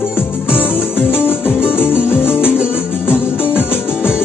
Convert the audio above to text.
(no speech)